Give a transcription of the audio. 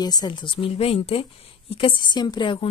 Empieza el 2020 y casi siempre hago.